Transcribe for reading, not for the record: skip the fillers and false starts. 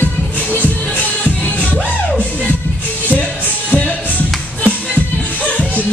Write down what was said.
Woo! Hips, hips.